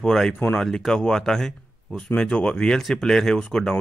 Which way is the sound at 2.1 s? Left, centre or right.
Centre.